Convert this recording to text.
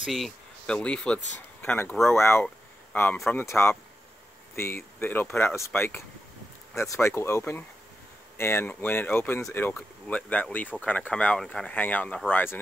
See the leaflets kind of grow out from the top. It'll put out a spike. That spike will open, and when it opens, that leaf will kind of come out and kind of hang out in the horizon.